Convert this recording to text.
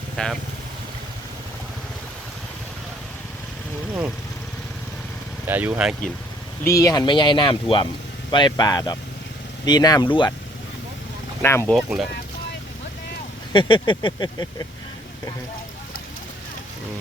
ครับ จะอยู่หากิน ลีหันไม่ใหญ่น้ำท่วมว่าได้ป่าดอก ลีน้ำลวด น้ำบกเลย